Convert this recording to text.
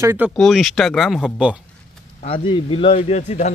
ସହିତ କୋଉ ଇନଷ୍ଟାଗ୍ରାମ ହବ? ଆଜି ବିଲ ଏଇଠି ଅଛି, ଧାନ।